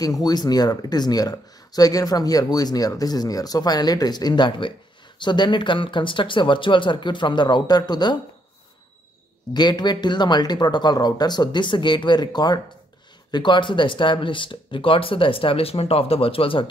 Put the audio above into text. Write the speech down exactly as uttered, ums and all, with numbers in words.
Who is nearer? It is nearer. So again from here, who is nearer? This is nearer. So finally it reached in that way. So then it con constructs a virtual circuit from the router to the gateway till the multi-protocol router. So this gateway record records the established records the establishment of the virtual circuit.